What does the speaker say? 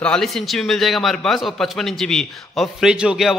43 इंची भी मिल जाएगा हमारे पास और 55 इंची भी। और फ्रिज हो गया,